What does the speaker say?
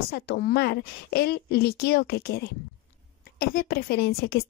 A tomar el líquido que quede. Es de preferencia que